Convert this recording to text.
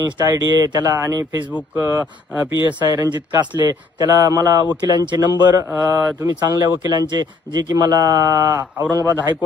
Insta ID आहे त्याला आणि फेसबुक PSI Ranjit Kasle, त्याला मला वकिलांचे नंबर, तुम्ही चांगल्या वकिलांचे जे की मला औरंगाबाद हायकोर्ट.